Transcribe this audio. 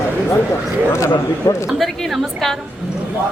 అందరికీ నమస్కారం.